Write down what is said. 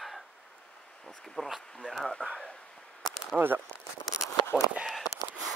Ganske bratt ned her, da. Skal vi se. Oi.